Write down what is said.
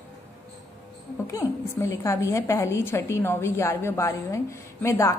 Okay, इसमें लिखा भी है पहली, छठी, नौवीं, 11वीं और 12वीं में दाखिल।